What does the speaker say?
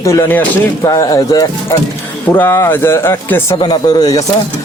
তুলে নিয়ে আসি, প্রায় যে পুরা যে এক কেস 7 আপে রয়ে গেছে।